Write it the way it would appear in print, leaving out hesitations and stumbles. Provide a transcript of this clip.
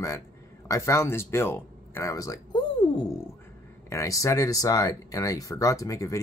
I found this bill and I was like, ooh, and I set it aside and I forgot to make a video.